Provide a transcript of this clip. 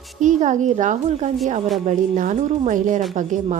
ಹೀಗಾಗಿ ರಾಹುಲ್ ಗಾಂಧಿ ಅವರ ಬಳಿ 400 ಮಹಿಳೆಯರ ಬಗ್ಗೆ.